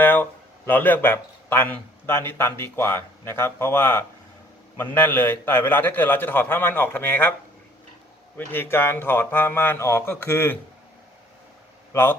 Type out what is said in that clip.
แล้วเราเลือกแบบตันด้านนี้ตันดีกว่านะครับ เพราะว่า มันแน่นเลย แต่เวลาถ้าเกิดเราจะถอดผ้าม่านออกทำยังไงครับ วิธีการถอดผ้าม่านออกก็คือ เรา